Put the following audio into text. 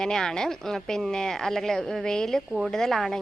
അങ്ങനെയാണ്. പിന്നെ അല്ലെങ്കിൽ വെയിൽ കൂടുതലാണെങ്കിൽ.